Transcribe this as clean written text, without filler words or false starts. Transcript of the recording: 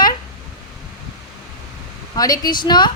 Hare Krishna.